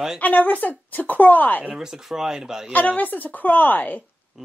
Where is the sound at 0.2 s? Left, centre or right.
Left.